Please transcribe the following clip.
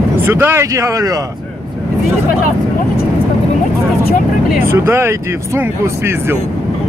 Сюда иди, говорю. Извините, пожалуйста, можно чуть спокойно? Вы можете сказать, в чем проблема? Сюда иди, в сумку спиздил.